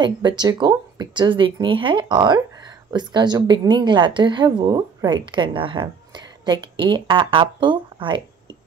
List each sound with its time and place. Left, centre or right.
0.0 s a woman's voice: centre